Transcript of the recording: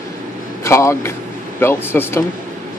Cog belt system.